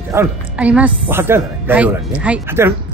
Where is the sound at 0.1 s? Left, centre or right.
Centre.